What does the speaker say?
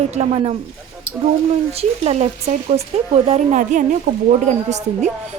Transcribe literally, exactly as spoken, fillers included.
ఇట్లా మనం రూమ్ నుంచి ఇట్లా లెఫ్ట్ సైడ్కి వస్తే గోదావరి నది అని ఒక బోర్డు కనిపిస్తుంది.